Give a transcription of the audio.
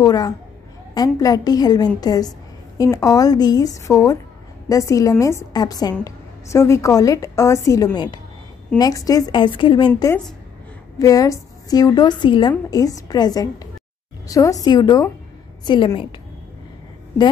And Platyhelminthes. In all these four, the coelom is absent. So we call it acoelomate. Next is Aschelminthes, where pseudocoelom is present. So pseudocoelomate. Then